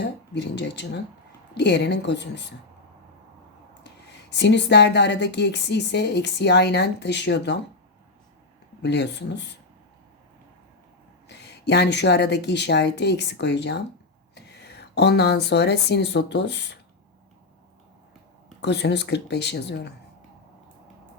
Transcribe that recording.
Birinci açının. Diğerinin kosinüsü. Sinüslerde aradaki eksi ise eksiyi aynen taşıyordum. Biliyorsunuz. Yani şu aradaki işareti eksi koyacağım. Ondan sonra sinüs 30, kosinüs 45 yazıyorum.